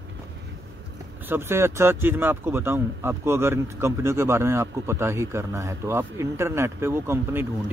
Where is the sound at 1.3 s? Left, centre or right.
Centre.